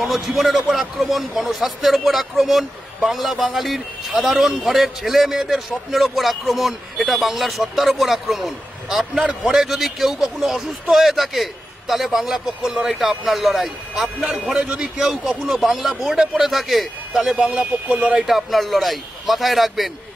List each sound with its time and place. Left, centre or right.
0.0 s a man's voice: centre
8.9 s speech: centre
9.4 s a man's voice: centre
14.5 s a man's voice: right; by 17.5 s centre
17.6 s speech: right
18.2 s a man's voice: centre